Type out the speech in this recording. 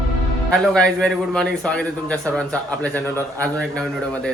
Hello guys, very good morning. स्वागत आहे तुमच्या सर्वांचा आपल्या चॅनलवर अजून एक नवीन व्हिडिओमध्ये.